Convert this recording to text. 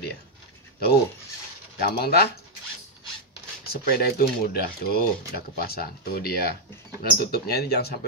Dia. Tuh, gampang tah? Sepeda itu mudah tuh, udah kepasang. Tuh dia. Kemudian tutupnya ini jangan sampai.